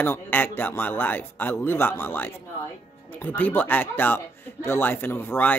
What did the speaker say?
I don't act out my life. I live out my life. But people act out their life in a variety.